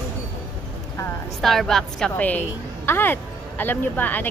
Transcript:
Starbucks Cafe. At alam nyo ba,